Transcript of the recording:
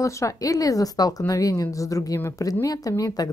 Малыша или за столкновение с другими предметами и так.